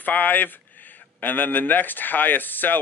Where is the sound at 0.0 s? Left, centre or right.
Left.